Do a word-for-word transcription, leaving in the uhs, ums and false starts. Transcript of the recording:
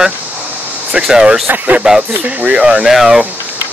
Six hours, thereabouts. We are now.